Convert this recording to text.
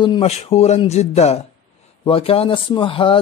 مشهورا جدا، وكان اسم.